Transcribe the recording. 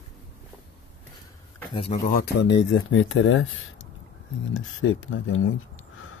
Ez meg a 60 négyzetméteres. Igen, ez szép nagy amúgy.